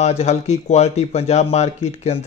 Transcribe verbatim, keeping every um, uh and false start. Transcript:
आज हल्की quality Punjab market के अंदर।